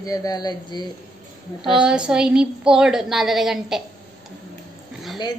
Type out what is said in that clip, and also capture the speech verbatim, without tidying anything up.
So ಇನಿ ಪೋಡು ನಾಲ್ಕರೆ ಗಂಟೆ.